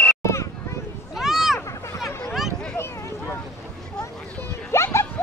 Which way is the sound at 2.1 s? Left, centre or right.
Left.